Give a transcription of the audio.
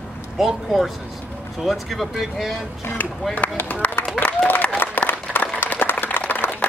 Both courses. So let's give a big hand to Buenaventura.